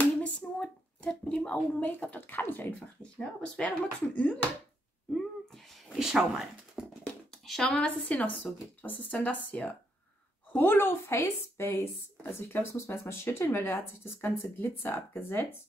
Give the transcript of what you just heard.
Problem ist nur, das mit dem Augen-Make-up, das kann ich einfach nicht, ne? Aber es wäre nochmal zum Üben. Ich schau mal. Ich schau mal, was es hier noch so gibt. Was ist denn das hier? Holo Face Base. Also ich glaube, das muss man erstmal schütteln, weil da hat sich das ganze Glitzer abgesetzt.